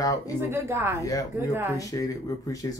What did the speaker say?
He's a good guy. Yeah, we appreciate it. We appreciate it.